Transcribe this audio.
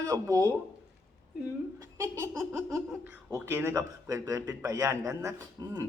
ครับโบ โอเคนะครับ เพื่อนๆเป็นพยานกันนะ